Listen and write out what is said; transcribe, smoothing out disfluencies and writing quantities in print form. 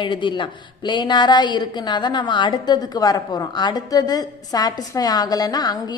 எழுதிடலாம். பிளேனாரா இருக்குன்னா தான் நம்ம அடுத்ததுக்கு வரப்போறோம். அடுத்தது சாட்டிஸ்ஃபை ஆகலைன்னா அங்கேயே.